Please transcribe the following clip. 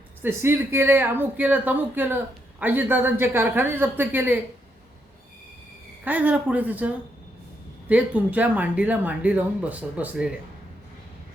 ते सील केले, अमुक केलं, तमुक केलं, अजितदादांचे कारखाने जप्त केले. काय झालं पुढे त्याचं? ते तुमच्या मांडीला मांडी लावून बसलेले.